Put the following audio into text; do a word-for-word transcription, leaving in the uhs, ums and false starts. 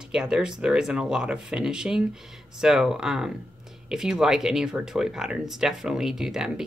Together, so there isn't a lot of finishing. So um, if you like any of her toy patterns, definitely do them.